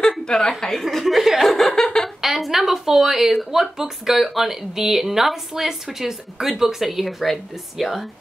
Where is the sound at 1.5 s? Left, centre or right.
Centre.